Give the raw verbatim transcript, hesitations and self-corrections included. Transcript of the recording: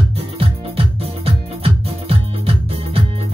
(no speech)